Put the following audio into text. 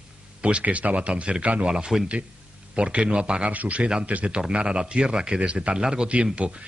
Pues que estaba tan cercano a la fuente, ¿por qué no apagar su sed antes de tornar a la tierra que desde tan largo tiempo